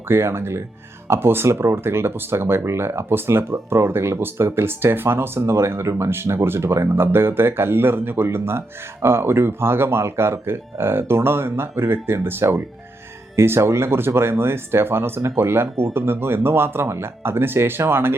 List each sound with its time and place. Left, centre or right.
0.1 s speech: right